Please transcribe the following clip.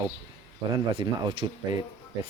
เพราะนั้นว่าสิมาเอาชุดไป